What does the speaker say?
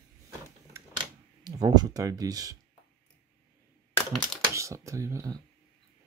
I've also tied these. Oh, slipped a wee bit.